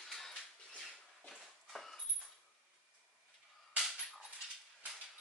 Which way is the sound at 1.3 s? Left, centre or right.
Centre.